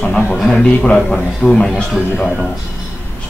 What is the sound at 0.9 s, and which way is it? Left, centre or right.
Speech, centre.